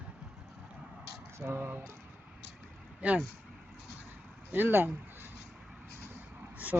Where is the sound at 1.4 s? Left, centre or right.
Right.